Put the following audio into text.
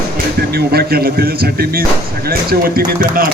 त्यांनी उभा केला, त्याच्यासाठी मी सगळ्यांच्या वतीने त्यांना.